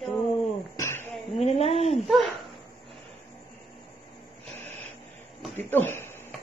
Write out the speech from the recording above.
2. Uwi na lang. 82.